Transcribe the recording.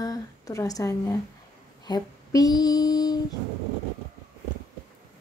Tuh rasanya happy.